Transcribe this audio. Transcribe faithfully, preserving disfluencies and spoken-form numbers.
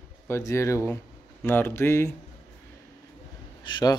По дереву. Нарды, шахты.